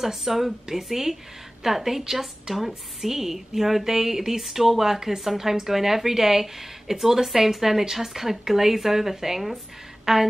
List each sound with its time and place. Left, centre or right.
0.0 s a woman's voice: centre